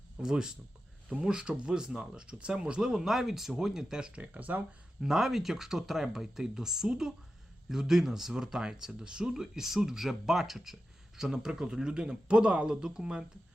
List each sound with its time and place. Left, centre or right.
0.2 s speech: centre
4.2 s speech: right
4.9 s speech: centre